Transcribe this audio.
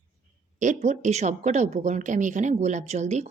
এরপর এই সবকটা উপকরণকে আমি এখানে গোলাপ জল দিয়ে